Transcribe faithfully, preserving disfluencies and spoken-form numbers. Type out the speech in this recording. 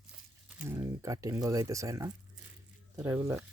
Cutting গজাইতে চায় না, তারা এগুলো।